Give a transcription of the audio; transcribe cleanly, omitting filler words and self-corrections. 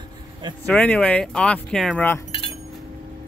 So anyway, off camera.